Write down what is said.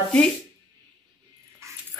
Ti.